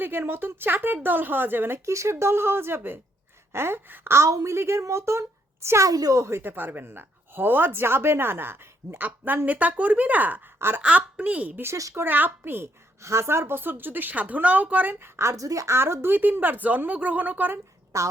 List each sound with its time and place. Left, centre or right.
0.0 s speech: right
1.8 s speech: right
4.1 s speech: right
5.9 s speech: right
6.2 s speech: right
9.0 s speech: right
13.0 s speech: right
15.4 s a woman's voice: right
15.7 s speech: right
17.9 s a woman's voice: right